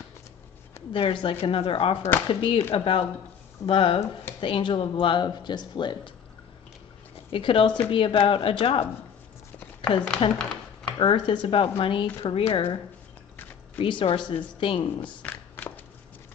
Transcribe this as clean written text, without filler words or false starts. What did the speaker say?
There's like another offer. It could be about love. The angel of love just flipped. It could also be about a job, because 10th Earth is about money, career, resources, things.